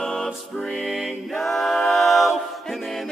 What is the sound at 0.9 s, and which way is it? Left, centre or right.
A capella, centre.